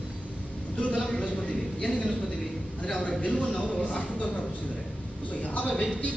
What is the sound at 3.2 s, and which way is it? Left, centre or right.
Speech, left.